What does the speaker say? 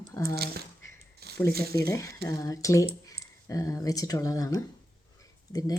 പുളിച്ചട്ടിയുടെ clay വെച്ചിട്ടുള്ളതാണ്. ഇതിന്റെ.